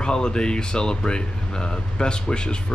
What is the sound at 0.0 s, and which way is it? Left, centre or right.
Speech, left.